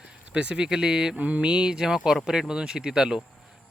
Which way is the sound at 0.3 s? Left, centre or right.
Right.